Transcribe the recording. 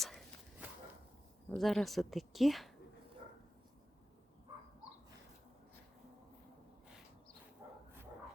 Зараз отакі.